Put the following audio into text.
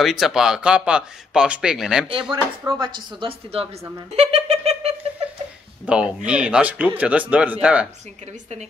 Rokavica pa kapa, pa špegli, ne? E, moram sprobati, če so dosti dobri za mene. Do mi, naš klub, če je dosti dober za tebe. Ja, mislim, ker vi ste.